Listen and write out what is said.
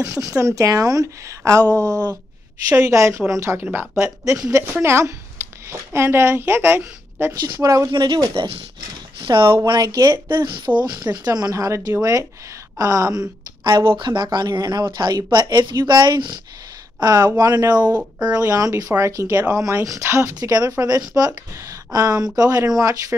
System down, I will show you guys what I'm talking about. But this is it for now. And yeah, guys, that's just what I was going to do with this. So when I get the full system on how to do it, I will come back on here and I will tell you. But if you guys want to know early on before I can get all my stuff together for this book, go ahead and watch.